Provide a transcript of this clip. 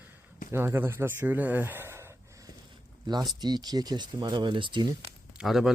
Şimdi arkadaşlar şöyle lastiği ikiye kestim, araba lastiğini. Araba